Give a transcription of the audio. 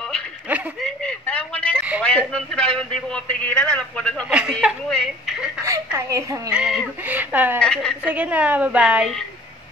Alam ko na yun. O kaya nung sinabi mo hindi ko mapigilan, alam ko na sasabihin mo eh. Ang inang yan. Sige na, bye-bye.